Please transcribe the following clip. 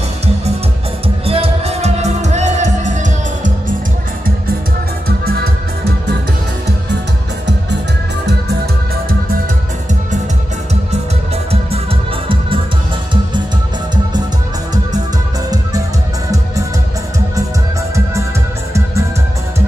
Y arriba las mujeres, sí, señor.